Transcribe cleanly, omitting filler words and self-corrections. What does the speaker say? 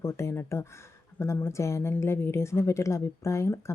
Support ചെയ്യണം കേട്ടോ. അപ്പോൾ നമ്മൾ ചാനലിലെ വീഡിയോസിനെ പറ്റിയുള്ള അഭിപ്രായങ്ങൾ.